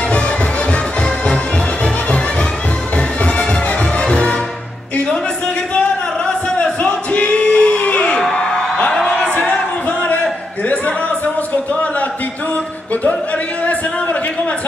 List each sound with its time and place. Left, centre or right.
0.7 s music: left
3.0 s music: left
5.8 s music: left
8.3 s a sound: centre
8.9 s music: centre
9.3 s a sound: left
10.7 s music: left